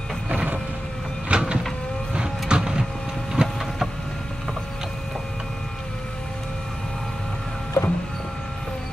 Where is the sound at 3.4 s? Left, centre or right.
Right.